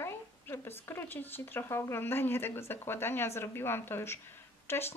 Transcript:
Żeby skrócić Ci trochę oglądanie tego zakładania, zrobiłam to już wcześniej.